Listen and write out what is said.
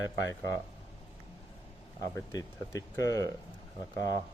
ได้ไปก็ เอาไปติดสติกเกอร์ แล้วก็